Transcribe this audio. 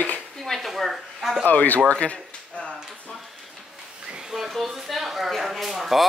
He went to work. Oh, he's working? You want to close this down or? Yeah.